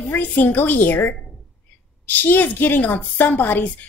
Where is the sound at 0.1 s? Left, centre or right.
Left.